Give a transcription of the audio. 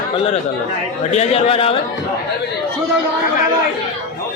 Colour જ અલગ. 2500 વાર આવે.